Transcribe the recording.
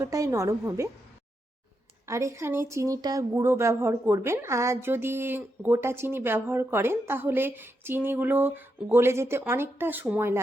ততটাই নরম হবে। আর এখানে চিনিটা গুঁড়ো ব্যবহার করবেন, আর যদি গোটা চিনি ব্যবহার করেন তাহলে চিনিগুলো গলে যেতে অনেকটা সময় লাগে।